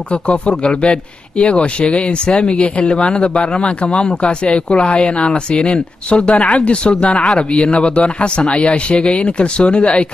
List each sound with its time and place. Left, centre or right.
0.1 s a man's voice: left